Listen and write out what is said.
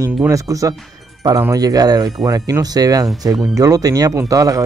Ninguna excusa para no llegar a heroico. Bueno, aquí no se vean, según yo lo tenía apuntado a la cabeza.